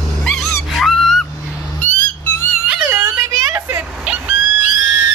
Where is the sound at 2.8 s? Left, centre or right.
Right.